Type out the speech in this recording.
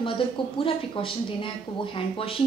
Mother को पूरा precaution लेना है कि वो हैंड वॉशिंग।